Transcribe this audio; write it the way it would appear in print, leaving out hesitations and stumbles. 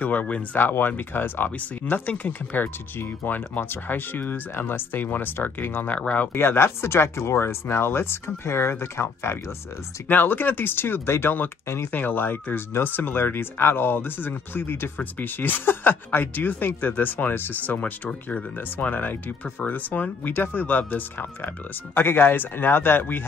Draculaura wins that one because obviously nothing can compare to G1 Monster High shoes unless they want to start getting on that route. But yeah, that's the Draculaura's. Now let's compare the Count Fabulouses. Now looking at these two, they don't look anything alike. There's no similarities at all. This is a completely different species. I do think that this one is just so much dorkier than this one, and I do prefer this one. We definitely love this Count Fabulous. Okay guys, now that we